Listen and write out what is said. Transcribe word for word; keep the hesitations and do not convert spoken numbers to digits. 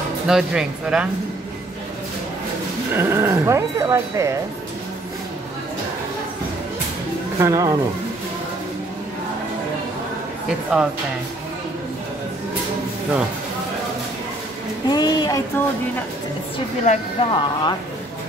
No drinks, oder? Why is it like this? Keine Ahnung. It's open. Ja. Hey, I told you not. It should be like that.